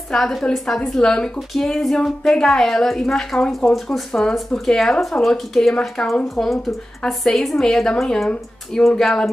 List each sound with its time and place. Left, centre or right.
0.1 s a woman's voice: centre